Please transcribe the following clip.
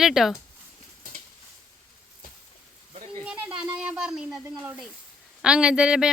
കേട്ടോ. ഇങ്ങനെ ഇടാനാ ഞാൻ പറഞ്ഞിരുന്നത് നിങ്ങളോട്. അങ്ങനത്തെ.